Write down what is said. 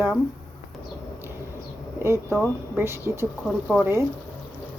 এই তো বেশ কিছুক্ষণ পরে।